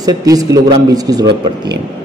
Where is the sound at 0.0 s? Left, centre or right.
Centre.